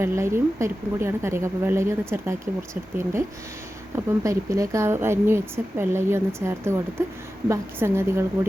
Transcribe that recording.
വെള്ളരിയും പരിപ്പും കൂടിയാണ് കറിയൊക്കെ. അപ്പോൾ വെള്ളരി ഒന്ന് ചെറുതാക്കി മുറിച്ചെടുത്തിട്ടുണ്ട്. അപ്പം പരിപ്പിലേക്ക് ആ അരിഞ്ഞു വെച്ച വെള്ളരി ഒന്ന് ചേർത്ത് കൊടുത്ത് ബാക്കി സംഗതികളും കൂടി.